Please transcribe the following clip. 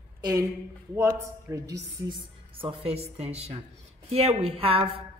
In what reduces surface tension. Here we have